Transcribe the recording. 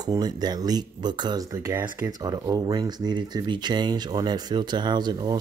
Coolant that leaked because the gaskets or the O-rings needed to be changed on that filter housing.